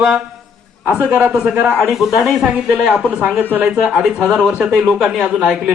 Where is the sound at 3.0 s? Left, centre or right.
Centre.